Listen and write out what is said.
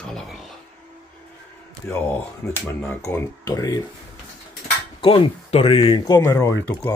Talvella. Joo, nyt mennään konttoriin. Konttoriin, komeroitukaa.